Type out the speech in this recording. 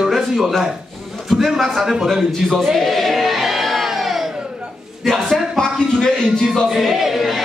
Terrorizing your life. Today marks an end for them in Jesus' name. They are sent packing today in Jesus' name.